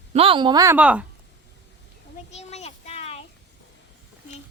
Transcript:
น้องบ่มาบ่ ไม่จริงมันอยากตาย นี่